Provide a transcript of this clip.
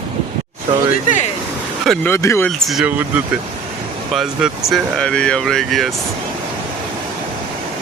সবাই নদী বলছি, সমুদ্রতে মাছ ধরছে, আর এই আমরা এগিয়ে আসছি।